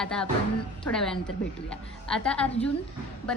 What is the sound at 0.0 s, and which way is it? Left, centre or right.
A woman's voice, centre.